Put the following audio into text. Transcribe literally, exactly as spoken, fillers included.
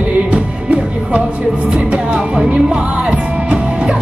Мир не хочет тебя понимать.